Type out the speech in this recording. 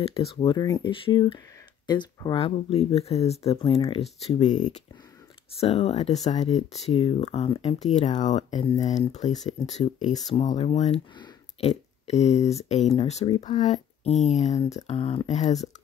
This watering issue is probably because the planter is too big. So I decided to empty it out and then place it into a smaller one. It is a nursery pot, and it has